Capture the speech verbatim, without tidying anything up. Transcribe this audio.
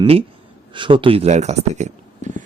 সত্যজিৎ রায়ের কাছ থেকে।